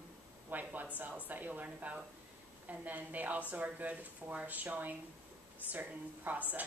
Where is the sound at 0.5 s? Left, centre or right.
Right.